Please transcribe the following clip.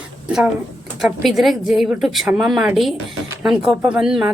ತಪ್ಪಿದರೆ ದಯವಿಟ್ಟು ಕ್ಷಮೆ ಮಾಡಿ. ನನ್ನ ಕೋಪ ಬಂದು.